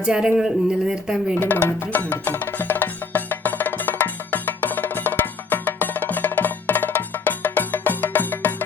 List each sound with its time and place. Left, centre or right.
0.0 s speech: centre
1.4 s music: left